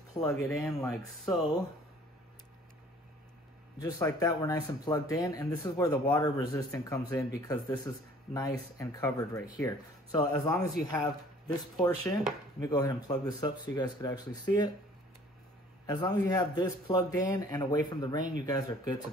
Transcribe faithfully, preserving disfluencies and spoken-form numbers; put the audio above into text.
Plug it in like so. Just like that, we're nice and plugged in. And this is where the water resistant comes in because this is nice and covered right here. So as long as you have this portion, let me go ahead and plug this up so you guys could actually see it. As long as you have this plugged in and away from the rain, you guys are good to